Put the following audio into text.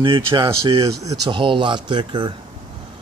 New chassis it's a whole lot thicker.